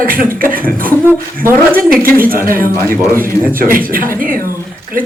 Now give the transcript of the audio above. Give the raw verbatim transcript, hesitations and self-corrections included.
그러니까 너무 멀어진 느낌이잖아요. 아, 좀 많이 멀어지긴 했죠, 이제. 예, 아니에요. 그렇지.